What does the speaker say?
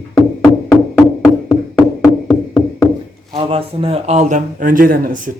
Havasını aldım. Önceden ısıttım.